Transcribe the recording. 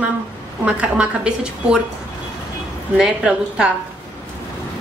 Uma cabeça de porco, né, pra lutar.